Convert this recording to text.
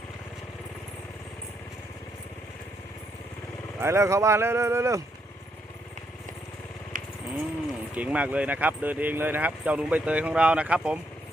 ไปแล้วเข้าบ้านเร็วเร็วเร็วเร็ว เก่งมากเลยนะครับ เดินเองเลยนะครับ เจ้าหนูใบเตยของเรานะครับผม